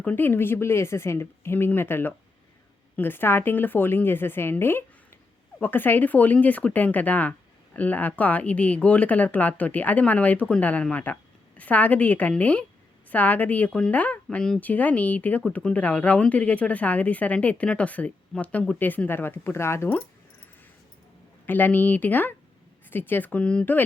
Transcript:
అనుకుంటే ఇన్విజిబుల్ వేసేసేయండి హెమ్మింగ్ మెథడ్లో. ఇంకా స్టార్టింగ్లో ఫోల్డింగ్ చేసేసేయండి. ఒక సైడ్ ఫోల్డింగ్ చేసి కుట్టాం కదా, ఇది gold colour cloth తోటి, అది మన వైపుకు ఉండాలన్నమాట. సాగదీయకండి, సాగదీయకుండా మంచిగా నీట్గా కుట్టుకుంటూ రావాలి. రౌండ్ తిరిగే చోట సాగదీశారంటే ఎత్తినట్టు వస్తుంది మొత్తం కుట్టేసిన తర్వాత, ఇప్పుడు రాదు. ఇలా నీట్గా స్టిచ్ చేసుకుంటూ.